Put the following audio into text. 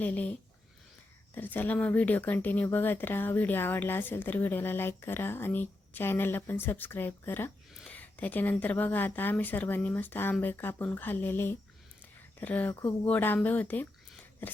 तर चला मग व्हिडिओ कंटिन्यू बघत राहा. व्हिडिओ आवडला असेल तर व्हिडिओला लाईक करा आणि चॅनलला पण सबस्क्राईब करा. त्याच्यानंतर बघा, आता आम्ही सर्वांनी मस्त आंबे कापून खाल्लेले. तर खूप गोड आंबे होते. तर.